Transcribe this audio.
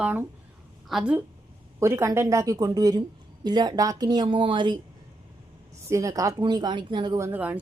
കാണും, അത് ഒരു കണ്ടന്റാക്കി കൊണ്ടുവരും. ഇല്ല ഡാക്കിനി അമ്മമാർ പിന്നെ കാർട്ടൂണി കാണിക്കുന്നതൊക്കെ വന്ന്.